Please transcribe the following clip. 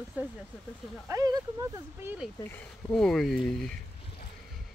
Seziešu, tas ir. Ei, re, kur mazās pīlītes. Ui.